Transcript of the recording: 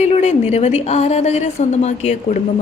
നിരവധി ആരാധകരെ സ്വന്തമാക്കിയ കുടുംബ.